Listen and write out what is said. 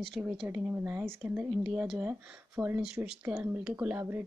Ministry HRD ने बनाया। इसके अंदर इंडिया जो है फॉरेन इंस्टीट्यूट्स के साथ मिलकर कोलैबोरेट।